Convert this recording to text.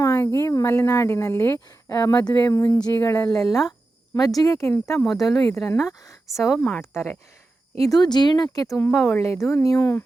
ಮಲೆನಾಡಿನಲ್ಲಿ ಮದುವೆ ಮುಂಜಿಗಳಲ್ಲೆಲ್ಲ ಮಜ್ಜಿಗೆಗಿಂತ ಮೊದಲು ಇದನ್ನು ಸರ್ವ್ ಮಾಡ್ತಾರೆ. ಇದು ಜೀರ್ಣಕ್ಕೆ ತುಂಬ ಒಳ್ಳೆಯದು. ನೀವು.